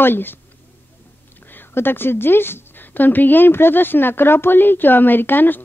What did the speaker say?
Πόλης. Ο ταξιτζής τον πηγαίνει πρώτα στην Ακρόπολη και ο Αμερικάνος.